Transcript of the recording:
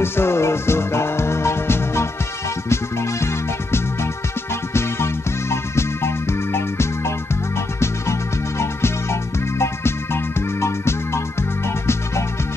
Sozoka.